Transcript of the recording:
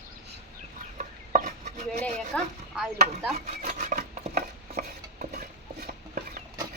వేడయ్యాక ఆయిల్ పోద్దాం.